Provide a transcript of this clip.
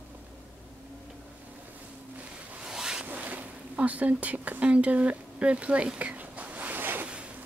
Authentic and replica.